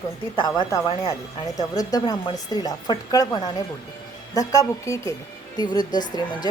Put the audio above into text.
ती तावातावाने आली आणि त्या वृद्ध ब्राह्मण स्त्रीला फटकळपणाने बोलली, धक्काबुक्कीही केली. ती वृद्ध स्त्री म्हणजे.